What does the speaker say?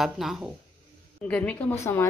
ना हो। गर्मी का मौसम।